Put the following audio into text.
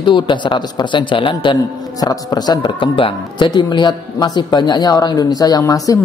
Itu udah 100% jalan dan 100% berkembang. Jadi melihat masih banyaknya orang Indonesia yang masih